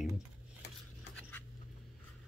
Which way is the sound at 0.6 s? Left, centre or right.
Left.